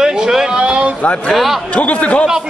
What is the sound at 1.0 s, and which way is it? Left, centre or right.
A man's voice, left.